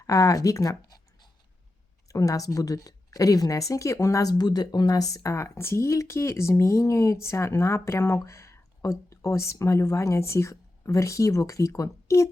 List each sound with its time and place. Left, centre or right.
0.0 s speech: left